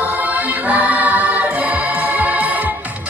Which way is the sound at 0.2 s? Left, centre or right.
Right.